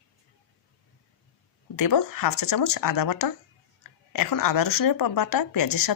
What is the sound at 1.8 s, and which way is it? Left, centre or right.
Speech, left.